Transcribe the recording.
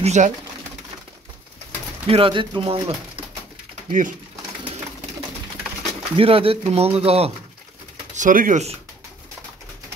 Güzel. Bir adet dumanlı. Bir. Bir adet dumanlı daha. Sarı göz.